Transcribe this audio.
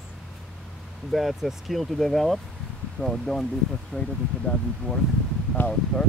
That's a skill to develop, so don't be frustrated if it doesn't work out first.